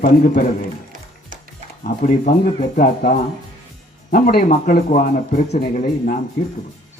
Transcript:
பங்கு பெற வேண்டும். அப்படி பங்கு பெற்றாதான் நம்முடைய மக்களுக்கான பிரச்சனைகளை நாம் தீர்க்க முடியும்.